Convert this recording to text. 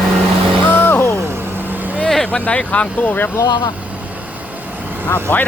โอ้โห นี่บันไดข้างตู้แบบรอปะ ถอย